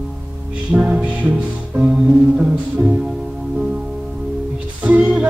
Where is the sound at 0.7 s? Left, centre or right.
Centre.